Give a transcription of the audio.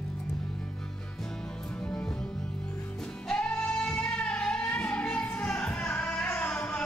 Every time.